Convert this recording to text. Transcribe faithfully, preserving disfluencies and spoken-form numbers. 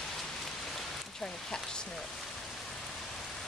I'm trying to catch snow.